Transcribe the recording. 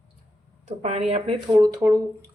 તો પાણી આપણે થોડું થોડું.